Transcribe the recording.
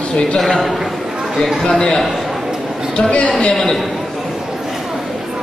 Sawi tan a, tiang kha nia, tang em em a ni.